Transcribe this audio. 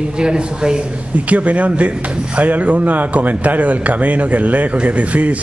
Llegan en sus vehículos. ¿Y qué opinión? ¿Hay algún comentario del camino, que es lejos, que es difícil?